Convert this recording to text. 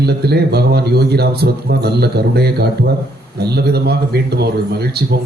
இல்லத்திலே பகவான் யோகி ராம் சுரத்குமார் நல்ல கருணையை காட்டுவார். நல்ல விதமாக மீண்டும் அவர்கள் மகிழ்ச்சி பொங்க.